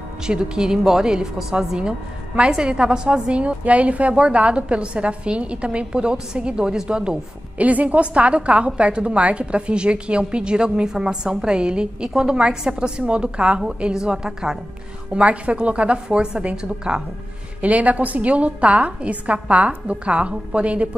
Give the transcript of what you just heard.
Tido que ir embora e ele ficou sozinho, mas ele estava sozinho e aí ele foi abordado pelo Serafim e também por outros seguidores do Adolfo. Eles encostaram o carro perto do Mark para fingir que iam pedir alguma informação para ele e quando o Mark se aproximou do carro, eles o atacaram. O Mark foi colocado à força dentro do carro. Ele ainda conseguiu lutar e escapar do carro, porém depois